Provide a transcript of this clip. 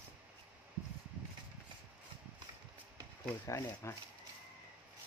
Phôi khá đẹp ha.